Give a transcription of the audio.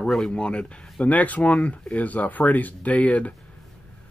Really wanted. The next one is Freddy's Dead.